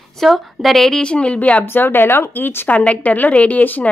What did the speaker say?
So the radiation will be observed along each కండక్టర్లో radiation.